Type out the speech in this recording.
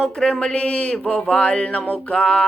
Кремлі, в овальному.